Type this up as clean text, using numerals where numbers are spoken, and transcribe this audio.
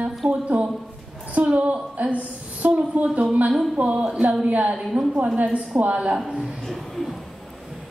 Foto, solo foto, ma non può laureare, non può andare a scuola.